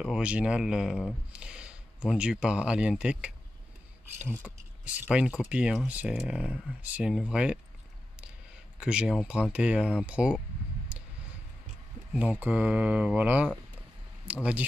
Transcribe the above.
Original vendu par Alientech. Donc c'est pas une copie, hein, c'est une vraie que j'ai emprunté à un pro. Donc voilà la